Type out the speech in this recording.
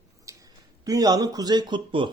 Dünyanın kuzey kutbu.